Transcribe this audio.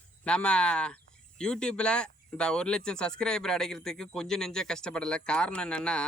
நம்ம யூடியூப்பில் இந்த 1 லட்சம் சப்ஸ்கிரைபர் அடைக்கிறதுக்கு கொஞ்சம் நெஞ்ச கஷ்டப்படலை. காரணம் என்னென்னா,